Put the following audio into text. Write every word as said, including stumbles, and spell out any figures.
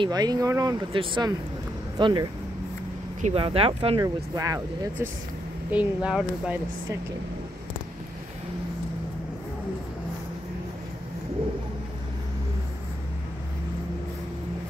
Lighting going on, but there's some thunder. Okay, wow, that thunder was loud. It's just getting louder by the second.